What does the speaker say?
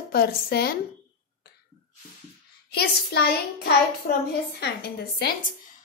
Person his flying kite from his hand, in the sense,